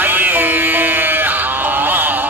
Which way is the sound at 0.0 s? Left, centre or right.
Right.